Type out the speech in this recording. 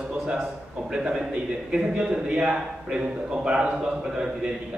Cosas completamente idénticas? ¿Qué sentido tendría comparar dos cosas completamente idénticas?